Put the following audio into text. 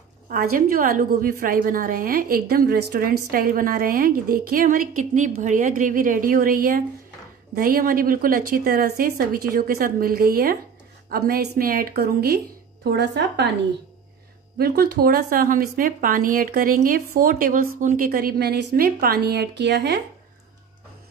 आज हम जो आलू गोभी फ्राई बना रहे हैं एकदम रेस्टोरेंट स्टाइल बना रहे हैं। ये देखिए हमारी कितनी बढ़िया ग्रेवी रेडी हो रही है। दही हमारी बिल्कुल अच्छी तरह से सभी चीज़ों के साथ मिल गई है। अब मैं इसमें ऐड करूँगी थोड़ा सा पानी, बिल्कुल थोड़ा सा हम इसमें पानी ऐड करेंगे। 4 टेबलस्पून के करीब मैंने इसमें पानी ऐड किया है।